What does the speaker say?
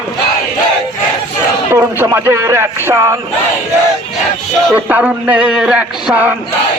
তরুণ সমাজের অ্যাকশন, এ তারুণ্যের অ্যাকশন।